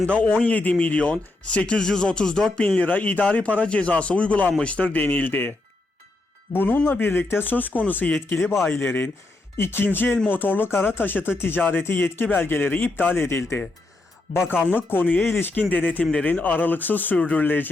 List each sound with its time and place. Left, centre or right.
0.1 s speech: centre; by 15.6 s left
15.7 s speech: left
17.4 s speech: left